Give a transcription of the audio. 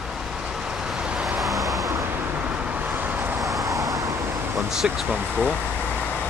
1614.